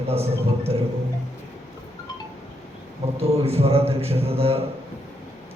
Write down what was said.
ಎಲ್ಲ ಸದ್ಭಕ್ತರಿಗೂ ಮತ್ತು ವಿಶ್ವಾರಾಧ್ಯ ಕ್ಷೇತ್ರದ.